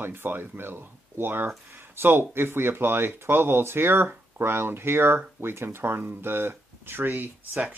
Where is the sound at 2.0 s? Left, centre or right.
Right.